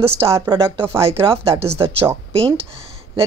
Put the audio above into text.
The star product of iCraft, that is the chalk paint.